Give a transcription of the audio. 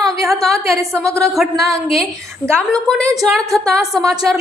આવ્યા હતા. ત્યારે સમગ્ર ઘટના અંગે ગામ લોકોને જાણ થતાં સમાચાર.